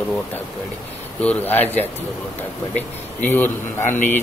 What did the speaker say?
Vote ಹಾಕಬೇಡಿ, ಇವ್ರಿಗೆ ಆ ಜಾತಿಯವರು ಓಟ್ ಹಾಕಬೇಡಿ, ಇವ್ರು ನಾನು ಈ.